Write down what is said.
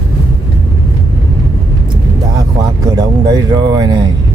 Đã khóa cửa đông đây rồi này.